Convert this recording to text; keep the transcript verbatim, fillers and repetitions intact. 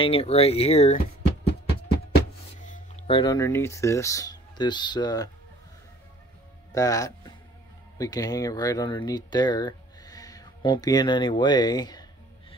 Hang it right here, right underneath this, this, uh, that. We can hang it right underneath there. Won't be in any way.